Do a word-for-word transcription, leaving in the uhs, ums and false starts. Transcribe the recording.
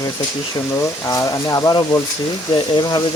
হয়েছে কি সুন্দর। আর আমি আবারও বলছি যে এভাবে।